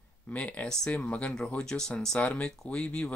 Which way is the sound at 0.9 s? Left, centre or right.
Left.